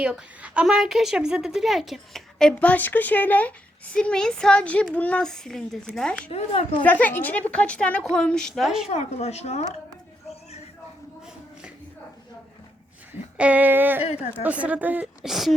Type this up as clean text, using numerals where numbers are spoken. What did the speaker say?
Yok. Ama arkadaşlar bize dediler ki başka şeyle silmeyin, sadece bundan silin dediler. Evet arkadaşlar. Zaten içine birkaç tane koymuşlar. Evet arkadaşlar. Evet O arkadaşlar. sırada şimdi.